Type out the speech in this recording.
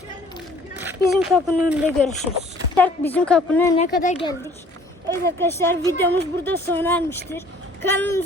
Bizim kapının önünde görüşürüz. Bizim kapının önüne kadar geldik. Evet arkadaşlar, videomuz burada sona ermiştir. Kanalımıza